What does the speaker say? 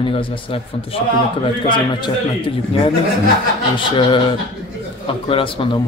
Mindig az lesz a legfontosabb, hogy a következő meccset meg tudjuk nyerni, és akkor azt mondom,